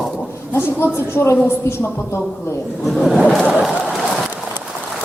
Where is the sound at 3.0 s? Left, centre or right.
Centre.